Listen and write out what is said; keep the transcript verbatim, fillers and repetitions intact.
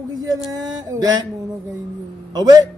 Then, ọbẹ.